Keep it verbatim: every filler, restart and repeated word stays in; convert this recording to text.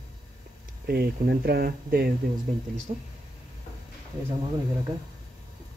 Eh, con una entrada de, de doscientos veinte, ¿listo? Entonces vamos a conectar acá.